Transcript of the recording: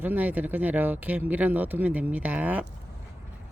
이런 아이들은 그냥 이렇게 밀어 넣어두면 됩니다.